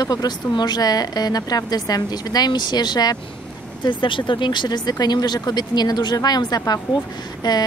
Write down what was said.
To po prostu może naprawdę zemdleć. Wydaje mi się, że to jest zawsze to większe ryzyko. Ja nie mówię, że kobiety nie nadużywają zapachów.